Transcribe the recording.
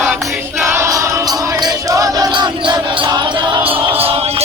Krishna.